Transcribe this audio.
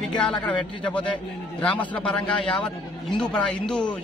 విగ్రహాలు అక్కడ పెట్టించకపోతే గ్రామస్తుల పరంగా యావత్ హిందూ.